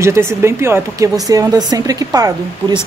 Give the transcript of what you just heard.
Podia ter sido bem pior, é porque você anda sempre equipado. Por isso.